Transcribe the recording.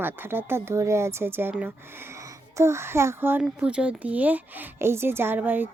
মাথা টাথা ধরে আছে যেন। তো এখন পুজো দিয়ে এই যে যার বাড়িতে।